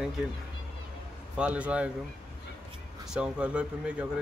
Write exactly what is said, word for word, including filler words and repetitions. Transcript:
Enginn falið á æfingum. Sjáum hvað við hlaupum mikið á hverju.